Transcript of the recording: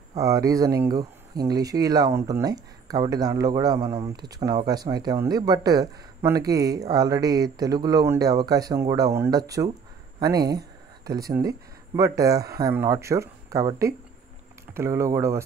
Reasoning, English ఇలా ఉంటున్నాయి. కాబట్టి దాంట్లో కూడా మనం తెచ్చుకునే అవకాశం అయితే ఉంది. బట్ మనకి ఆల్రెడీ తెలుగులో ఉండే అవకాశం కూడా ఉండొచ్చు అని తెలిసింది. But I'm not sure. కాబట్టి తెలుగులో కూడా.